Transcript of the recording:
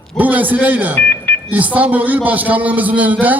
Bu vesileyle İstanbul İl Başkanlığımızın önünde.